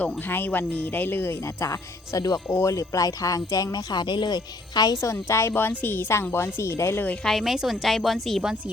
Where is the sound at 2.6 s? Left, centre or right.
Left.